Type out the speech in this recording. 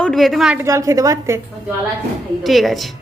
উঠবে, তুমি আর একটু জল খেতে পারতে। জল আছে, খাইয়ে দেবো। ঠিক আছে।